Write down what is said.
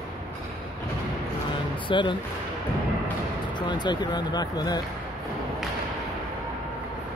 And Seddon to try and take it around the back of the net.